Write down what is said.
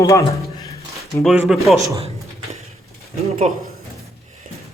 Bo już by poszło. No to.